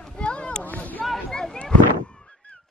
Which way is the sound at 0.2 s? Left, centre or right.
Left.